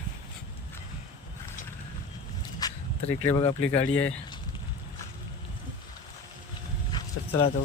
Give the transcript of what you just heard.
तर इकडे बघा आपली गाडी आहे. तर चला आता.